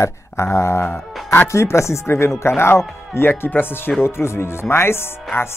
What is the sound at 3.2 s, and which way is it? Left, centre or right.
Speech, left.